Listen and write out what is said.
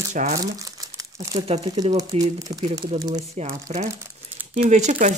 Charm. Aspettate che devo aprire, capire da dove si apre. Invece.